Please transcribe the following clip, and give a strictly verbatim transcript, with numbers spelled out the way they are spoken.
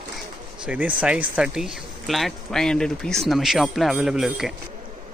So இதே size thirty flat five hundred rupees நம்ம ஷாப்பில் அவைலபிள் இருக்குது.